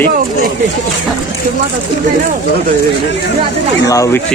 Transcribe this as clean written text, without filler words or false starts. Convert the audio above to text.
লাউ বিক্রি।